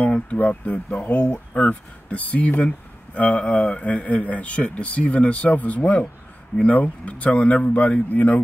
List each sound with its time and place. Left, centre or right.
0.0 s speech: left